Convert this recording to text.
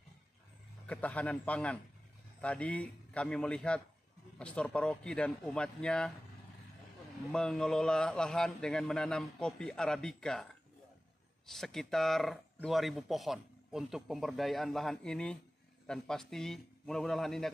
Ketahanan pangan. Tadi kami melihat pastor paroki dan umatnya mengelola lahan dengan menanam kopi Arabica sekitar 2.000 pohon untuk pemberdayaan lahan ini, dan pasti mudah-mudahan lahan ini.